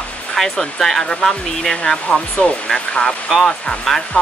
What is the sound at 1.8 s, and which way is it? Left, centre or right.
Speech, centre.